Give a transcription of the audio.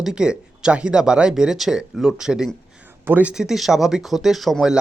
অন্যদিকে চাহিদা বাড়ায় বেড়েছে লোডশেডিং। পরিস্থিতি স্বাভাবিক হতে সময়।